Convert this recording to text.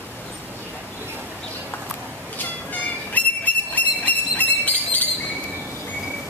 (no speech)